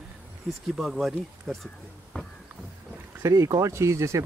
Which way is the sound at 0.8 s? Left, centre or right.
Centre.